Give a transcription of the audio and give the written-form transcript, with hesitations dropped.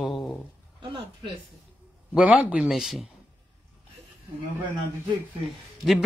Ọ na press. Wẹ ma gui machine. The